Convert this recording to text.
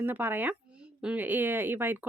എന്ന് പറയാം. ഈ വൈറ്റ്.